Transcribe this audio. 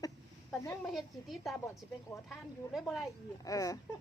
บัดยังมาเฮ็ดขี้ตีตาบอดสิไปขอทานอยู่เลยบ่ได้อีก เออ